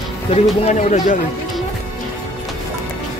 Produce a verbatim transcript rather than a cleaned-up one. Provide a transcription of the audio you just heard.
Dari hubungannya udah jalin.